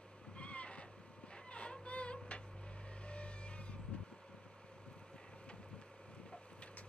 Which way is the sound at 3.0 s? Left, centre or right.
Left.